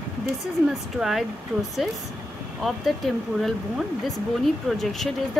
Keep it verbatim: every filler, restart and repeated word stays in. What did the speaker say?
This is mastoid process of the temporal bone. This bony projection is the